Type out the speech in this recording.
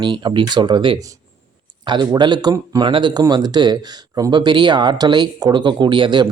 அப்படின்னு சொல்கிறது அது உடலுக்கும் மனதுக்கும் வந்துட்டு ரொம்ப பெரிய ஆற்றலை கொடுக்கக்கூடியது.